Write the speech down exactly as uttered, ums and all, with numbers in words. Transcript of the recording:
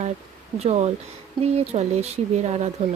জল দিয়ে চলে শিবের আরাধনা।